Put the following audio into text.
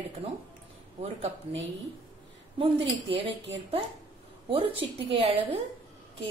எடுக்கணும். 1 கப் நெய், முந்திரி தேவைக்கேற்ப, ஒரு சிட்டிகை அளவு.